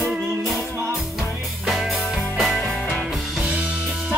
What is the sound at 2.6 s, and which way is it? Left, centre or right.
Music, centre.